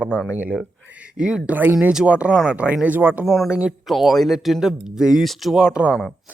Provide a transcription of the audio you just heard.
പറഞ്ഞിട്ടുണ്ടെങ്കിൽ ഈ drainage വാട്ടറാണ്. Drainage water എന്ന് പറഞ്ഞിട്ടുണ്ടെങ്കിൽ ടോയ്ലറ്റിൻ്റെ വേസ്റ്റ് വാട്ടറാണ്.